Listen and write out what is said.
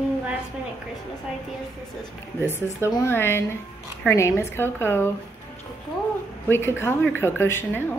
Last minute Christmas ideas, this is the one. Her name is Coco. Coco. We could call her Coco Chanel.